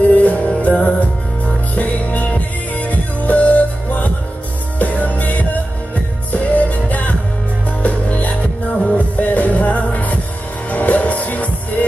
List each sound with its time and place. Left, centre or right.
0.1 s music: left